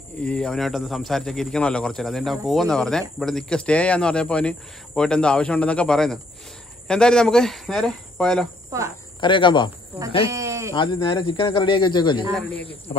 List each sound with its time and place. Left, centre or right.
0.2 s a man's voice: centre
9.2 s speech: centre
10.3 s sheep: centre
10.7 s speech: centre